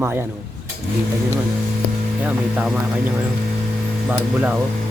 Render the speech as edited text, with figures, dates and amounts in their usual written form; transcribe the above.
Ayan oh. Kita nyo naman oh. Ayan, may tama kanyang ano, barbula oh.